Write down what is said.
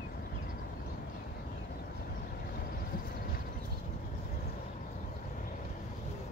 (no speech)